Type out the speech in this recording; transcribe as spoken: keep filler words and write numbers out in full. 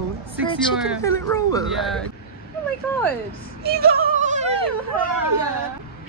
Six For a chicken fillet roll. Yeah. Oh my god. Yvonne! How are you?